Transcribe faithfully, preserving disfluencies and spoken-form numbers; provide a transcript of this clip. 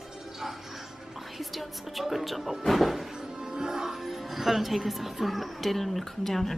Oh, he's doing such a good job. I'm gonna take this off and Dylan will come down and